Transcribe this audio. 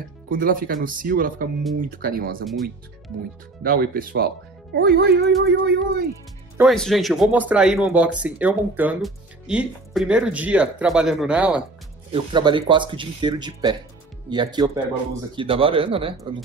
Quando ela fica no cio, ela fica muito carinhosa, muito, muito. Dá oi, pessoal. Oi, oi, oi, oi, oi, oi. Então é isso, gente. Eu vou mostrar aí no unboxing eu montando. E primeiro dia trabalhando nela, eu trabalhei quase que o dia inteiro de pé. E aqui eu pego a luz aqui da varanda, né?